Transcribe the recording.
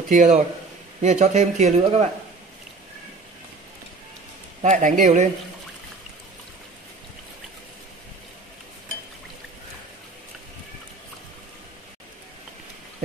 Thìa rồi, bây giờ cho thêm thìa nữa các bạn. Lại đánh đều lên.